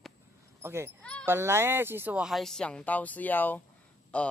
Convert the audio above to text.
OK，本来其实我还想到是要。